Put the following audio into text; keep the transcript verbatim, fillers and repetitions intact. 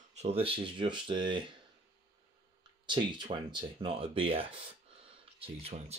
So this is just a T twenty, not a B F T twenty.